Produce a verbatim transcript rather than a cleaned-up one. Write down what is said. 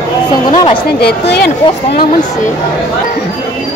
Chwngbo nalaisnai de tui ani kosto wnglang mansi.